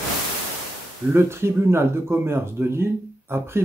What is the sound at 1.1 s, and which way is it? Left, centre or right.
Speech, right.